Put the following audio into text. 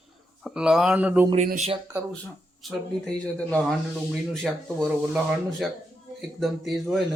લહણ ડુંગળીનું શાક કરું છું. શરદી થઈ છે તો લહણ ડુંગળીનું શાક તો બરોબર. લહણનું શાક એકદમ તેજ હોય ને.